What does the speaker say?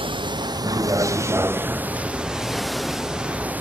Garantizado.